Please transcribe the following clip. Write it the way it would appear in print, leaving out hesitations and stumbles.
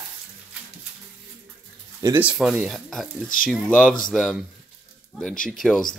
It is funny. She loves them, then she kills